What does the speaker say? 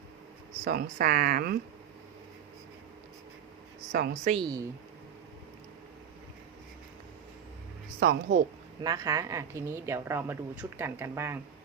23 24 26 นะคะอ่ะทีนี้เดี๋ยวเรามาดูชุดกันกันบ้าง